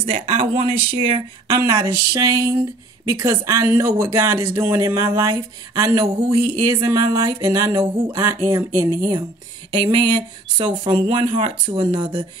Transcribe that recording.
That I want to share. I'm not ashamed because I know what God is doing in my life. I know who he is in my life, and I know who I am in him. Amen. So from one heart to another.